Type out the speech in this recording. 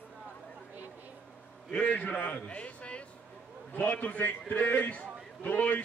E aí, jurados? É isso, é isso. Votos em 3, 2.